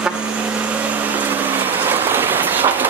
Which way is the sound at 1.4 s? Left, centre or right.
Right.